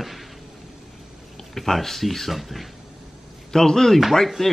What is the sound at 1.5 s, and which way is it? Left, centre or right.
Speech, centre.